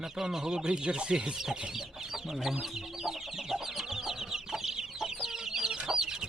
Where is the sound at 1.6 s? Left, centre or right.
Centre.